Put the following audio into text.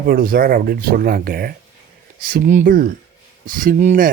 போயிடும் சார் அப்படின்னு சொன்னாங்க. சிம்பிள் சின்ன.